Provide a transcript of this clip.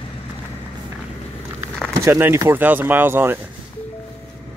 It's got 94,000 miles on it.